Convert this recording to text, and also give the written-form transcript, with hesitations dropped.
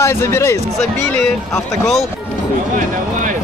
Забирай, забили, автогол. Давай, давай.